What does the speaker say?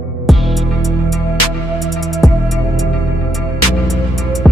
(no speech)